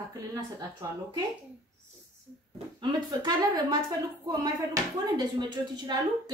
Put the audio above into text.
አስተካክልና እሰጣችኋለሁ። Okay፣ color የማይፈልጉ ከሆነ እንደዚሁ መጫወት ይችላሉ።